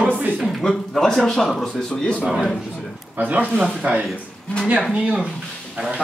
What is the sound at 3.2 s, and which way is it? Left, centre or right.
Speech, right.